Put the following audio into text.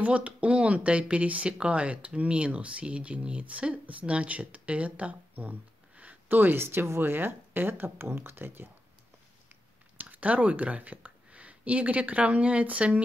Вот он-то и пересекает в минус единицы, значит, это он. То есть V – это пункт 1. Второй график. Y равняется.